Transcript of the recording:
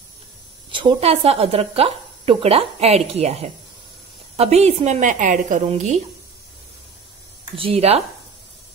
छोटा सा अदरक का टुकड़ा ऐड किया है। अभी इसमें मैं ऐड करूंगी जीरा।